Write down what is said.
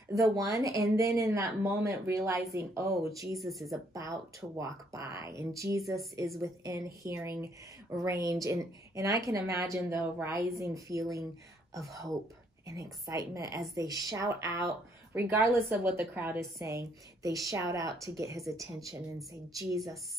the one. And then in that moment realizing, oh, Jesus is about to walk by and Jesus is within hearing range. And I can imagine the rising feeling of hope and excitement as they shout out, regardless of what the crowd is saying, they shout out to get his attention and say, Jesus,